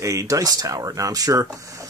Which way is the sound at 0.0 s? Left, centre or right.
Right.